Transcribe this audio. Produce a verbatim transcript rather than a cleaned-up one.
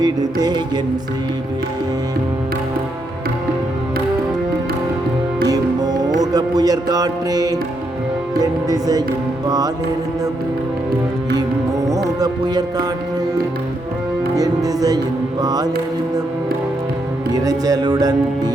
விடுதே என் செய்வேன். இம்மோக புயற்காற்றே என் திசையின் பாலிருந்தும், இம்மோக புயற்காற்றே என் திசையின் பாலிருந்தும் இரைச்சலுடன்.